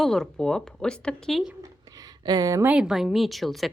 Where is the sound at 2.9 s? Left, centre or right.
Centre.